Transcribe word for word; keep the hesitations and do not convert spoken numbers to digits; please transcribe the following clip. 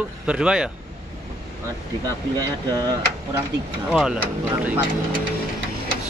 Berdua ya? Di kabin kayak ada orang tiga. Oh lah, orang empat.